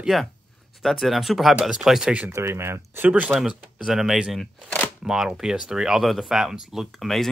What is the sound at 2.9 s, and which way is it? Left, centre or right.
Speech, right.